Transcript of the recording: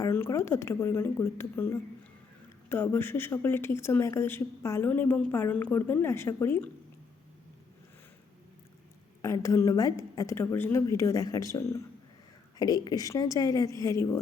পালন করাও ততটা পরিমাণে গুরুত্বপূর্ণ। তো অবশ্যই সকলে ঠিক সময় একাদশী পালন এবং পালন করবেন আশা করি। আর ধন্যবাদ এতটা পর্যন্ত ভিডিও দেখার জন্য। হরে কৃষ্ণা, জয় রাধে, হরি বল।